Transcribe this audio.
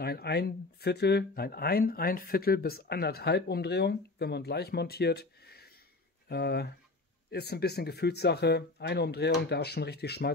Ein Viertel bis anderthalb Umdrehungen, wenn man gleich montiert. Ist ein bisschen Gefühlssache. Eine Umdrehung, da ist schon richtig Schmalz.